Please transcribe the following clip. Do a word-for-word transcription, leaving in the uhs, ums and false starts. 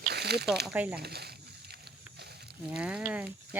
Sige po, okay lang. Yan.